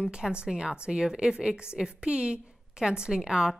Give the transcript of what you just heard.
Cancelling out. So you have Fx, Fp cancelling out.